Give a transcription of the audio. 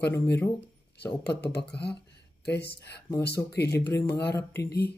Ka numero sa upat pa ba kaha. Guys, mga suki, libreng mangarap dinhi.